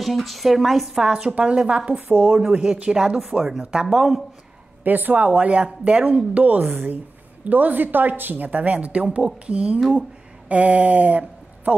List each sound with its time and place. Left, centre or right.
0.0 s speech: centre
1.0 s a woman's voice: centre
2.0 s a woman's voice: right; by 4.2 s centre
4.8 s a woman's voice: right